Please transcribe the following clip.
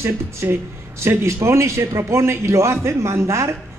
Se dispone y se propone y lo hace mandar.